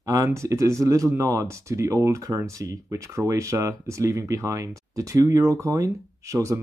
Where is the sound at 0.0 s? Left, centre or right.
Right.